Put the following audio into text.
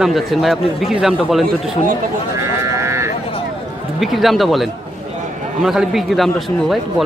দাম যাচ্ছেন ভাই? আপনি বিক্রির দামটা বলেন তো একটু শুনি। বিক্রির দামটা বলেন, আমরা খালি বিক্রির দামটা শুনবো ভাই, একটু বলেন।